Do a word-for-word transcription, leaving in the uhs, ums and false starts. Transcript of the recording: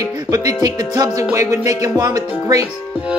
But they take the tubs away when making wine with the grapes.